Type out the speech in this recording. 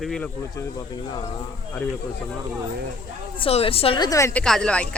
அருவியில் குளிச்சது பார்த்தீங்கன்னா அருவியில் குளிச்ச மாதிரி இருந்தது. ஸோ சொல்கிறது வந்துட்டு காதில் வாங்கிக்க.